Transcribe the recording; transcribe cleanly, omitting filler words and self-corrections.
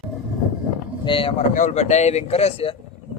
ને અમારા મેહુલભાઈ ડાઇવિંગ કરે છે.